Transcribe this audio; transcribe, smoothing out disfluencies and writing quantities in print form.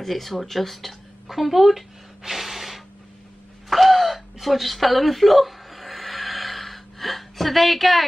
It's all just crumbled. It's all just fell on the floor. So there you go.